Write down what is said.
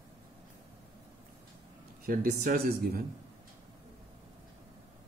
Here discharge is given.